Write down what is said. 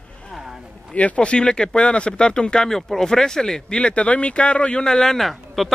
Y es posible que puedan aceptarte un cambio. Ofrécele, dile, te doy mi carro y una lana. Total.